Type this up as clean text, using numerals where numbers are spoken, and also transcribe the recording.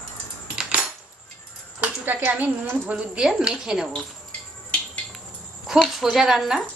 কচুটাকে আমি নুন হলুদ দিয়ে মেখে নেব। খুব সোজা রান্না।